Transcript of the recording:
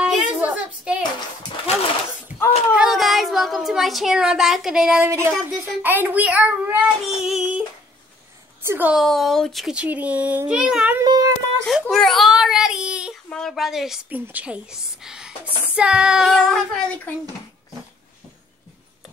Yours is upstairs. Hello guys, welcome to my channel. I'm back with another video. And we are ready to go trick-or-treating. We're all ready. My little brother is being chased. So we all have Harley Quinn bags.